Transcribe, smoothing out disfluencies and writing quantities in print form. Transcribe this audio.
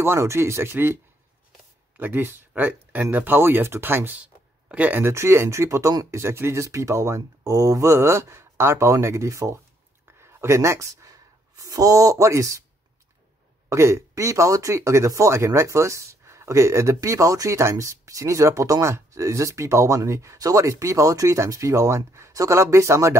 1 over 3 is actually like this, right? And the power you have to times. Okay, and the 3 and 3 potong is actually just p power 1 over r power negative 4. Okay, next. 4, what is... Okay, p power 3. Okay, the 4 I can write first. Okay, the p power 3 times, sini sudah potong lah. It's just p power 1 only. So what is p power 3 times p power 1? So kalau base sama.